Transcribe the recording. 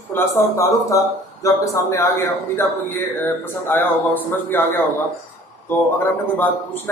खुलासा और तारुफ था जो आपके सामने आ गया। उम्मीद है आपको ये पसंद आया होगा और समझ भी आ गया होगा। तो अगर आपने कोई बात पूछना।